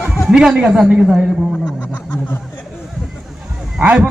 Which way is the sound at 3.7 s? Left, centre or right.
Centre.